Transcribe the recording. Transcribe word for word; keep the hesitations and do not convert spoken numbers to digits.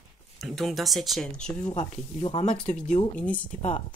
Donc dans cette chaîne, je vais vous rappeler, il y aura un max de vidéos et n'hésitez pas.